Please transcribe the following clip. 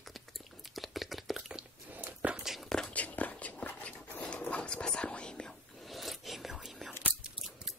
Prontinho, prontinho, prontinho, prontinho. Vamos passar um rímel. Rímel, rímel.